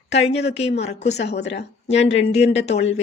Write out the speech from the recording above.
കഴിഞ്ഞതൊക്കെയും മറക്കൂ സഹോദര. ഞാൻ രൺധീറിന്റെ തോളിൽ.